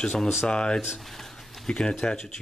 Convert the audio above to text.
On the sides. You can attach it to